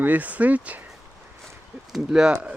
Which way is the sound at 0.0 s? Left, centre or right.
Right.